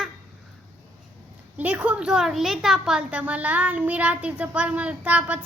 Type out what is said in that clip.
लय खूप जोर लय ताप आलता मला आणि मी रात्रीचं पर मला तापाच.